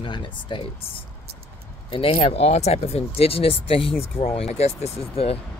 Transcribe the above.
United States. And they have all type of indigenous things growing. I guess this is the